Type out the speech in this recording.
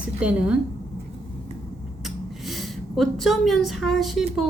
때는 어쩌면 40억.